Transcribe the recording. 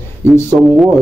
In some words.